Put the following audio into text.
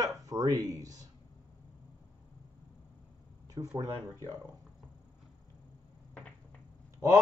Freeze. 249 rookie auto.